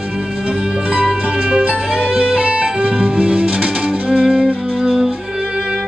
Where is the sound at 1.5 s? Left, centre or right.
Right.